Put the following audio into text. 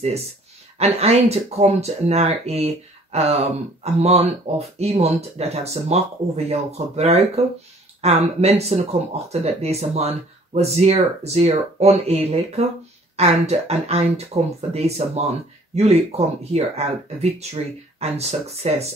This. Een eind komt naar een man of iemand dat heeft zijn macht over jou gebruiken. Mensen komen achter dat deze man was zeer, zeer oneerlijk. En een eind komt voor deze man. Jullie komen hier uit victory en succes.